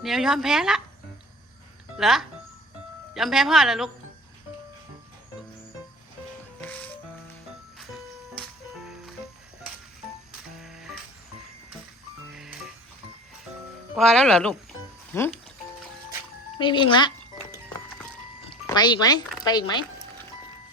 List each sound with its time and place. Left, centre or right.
0.0 s speech: centre
2.0 s speech: centre
6.6 s music: centre
10.6 s music: centre
12.3 s music: centre
13.9 s speech: centre
16.6 s speech: centre
18.6 s speech: centre